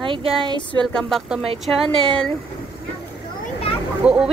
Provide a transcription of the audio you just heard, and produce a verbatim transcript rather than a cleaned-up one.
Hi guys! Welcome back to my channel. Uuwi.